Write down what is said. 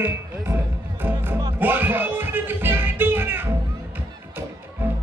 One.